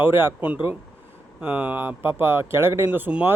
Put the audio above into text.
ಅವರೇ ಹಾಕ್ಕೊಂಡ್ರು. ಪಾಪ ಕೆಳಗಡೆಯಿಂದ ಸುಮಾರು.